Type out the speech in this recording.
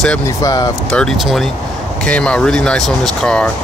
75 3020 came out really nice on this car.